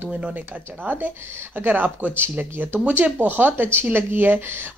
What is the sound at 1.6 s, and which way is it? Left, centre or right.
Speech, right.